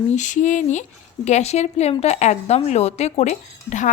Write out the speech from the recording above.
মিশিয়ে নিয়ে গ্যাসের ফ্লেমটা একদম লোতে করে।